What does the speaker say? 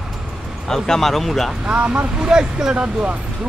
হালকা মারো মুড়া। না, আমার পুরা এসকেলেটর দেওয়া।